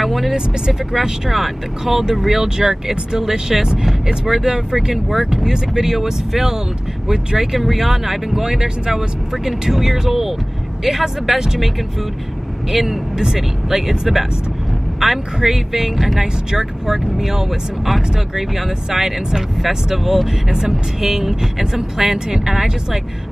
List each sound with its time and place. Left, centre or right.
0.0 s speech: centre
0.9 s speech: centre
12.7 s speech: centre
20.0 s speech: centre